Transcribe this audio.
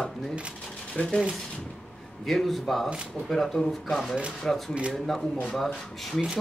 Żadnych pretensji. Wielu z Was, operatorów kamer, pracuje na umowach śmieciowych.